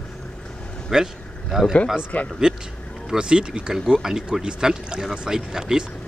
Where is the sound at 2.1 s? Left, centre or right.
Left.